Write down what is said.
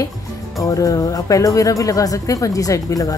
और आप एलोवेरा भी लगा सकते हैं, फंजीसाइड भी लगा।